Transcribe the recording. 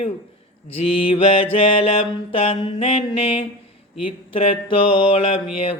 ജീവജലം തന്നെന്നെ ഇത്രത്തോളം.